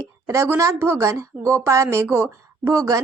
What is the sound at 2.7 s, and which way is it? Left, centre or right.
Speech, right.